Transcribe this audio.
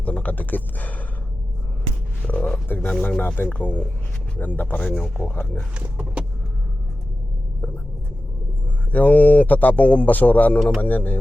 Ito nakadikit. So, tignan lang natin kung ganda pa rin yung kuha niya. Yung tatapon kong basura, ano naman yan eh.